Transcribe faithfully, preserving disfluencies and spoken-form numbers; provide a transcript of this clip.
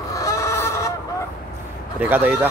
Obrigado aí, tá?